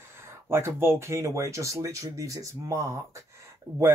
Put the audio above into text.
Like a volcano where it just literally leaves its mark where.